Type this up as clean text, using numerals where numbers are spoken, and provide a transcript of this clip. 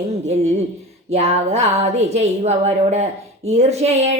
എങ്കിൽ യാഗാദി ചെയ്വവരോട് ഈർഷ്യയെ.